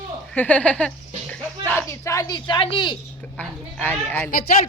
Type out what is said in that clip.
चाली चाली चाली. आले आले आले. चल.